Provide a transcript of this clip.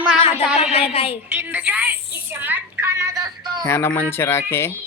ह्याना मंच राखे.